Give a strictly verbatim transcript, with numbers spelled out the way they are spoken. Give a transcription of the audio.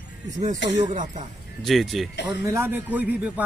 इसमें सहयोग रहता है। जी जी। और मेला में कोई भी व्यापार।